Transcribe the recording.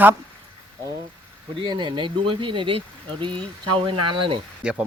ครับ อ๋อพอดีเนี่ยไหนดูให้พี่หน่อยดิเราดีเช่าไว้นานแล้วนี่ เดี๋ยวผม